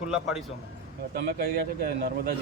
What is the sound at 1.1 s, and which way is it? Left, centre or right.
A man's voice, right.